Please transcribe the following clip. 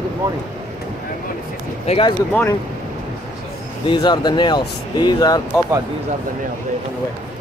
Good morning. Hey guys, good morning. These are the nails. These are, opa, these are the nails. They run away.